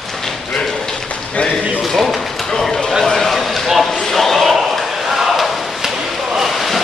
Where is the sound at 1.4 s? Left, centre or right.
Left.